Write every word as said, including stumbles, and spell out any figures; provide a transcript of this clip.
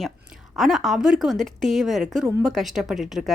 ஆனால் அவருக்கு வந்துட்டு தேவை இருக்குது, ரொம்ப கஷ்டப்பட்டுட்டு இருக்காரு.